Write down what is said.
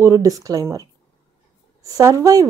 ஒரு disclaimer. Survive.